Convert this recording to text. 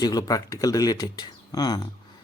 যেগুলো practical related, হ্যাঁ।